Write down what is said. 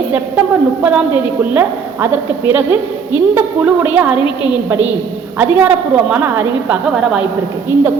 September 30ஆம் தேதிக்குள்ள, அதற்கு பிறகு இந்த குழுவுடைய அறிவிக்கையின்படி அதிகாரப்பூர்வமான அறிவிப்பாக வர வாய்ப்பு இருக்குது. இந்த